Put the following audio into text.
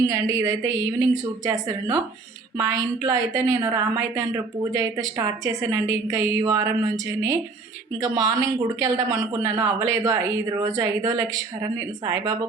అండి, ఇదైతే evening shoot చేస్తున్నాను. మా ఇంట్లో అయితే నేను రామయ్య తండ్రి పూజ అయితే స్టార్ట్ చేశానండి. ఇంకా ఈ వారం నుంచి ఇంకా మార్నింగ్ గుడికి వెళ్దాం అనుకున్నాను, అవ్వలేదు. ఈ రోజు 5వ లక్షవారం నేను సాయిబాబా.